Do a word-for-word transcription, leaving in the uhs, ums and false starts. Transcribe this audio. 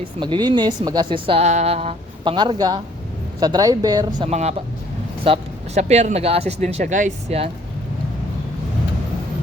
Maglinis, mag-assist sa pangarga, sa driver, sa mga pa- sa sa pier, nag-a-assist din siya, guys. Yan.